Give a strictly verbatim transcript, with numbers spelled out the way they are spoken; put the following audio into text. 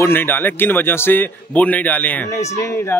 Vote नहीं डाले, किन वजह से वोट नहीं डाले हैं? हमने इसलिए नहीं डाला।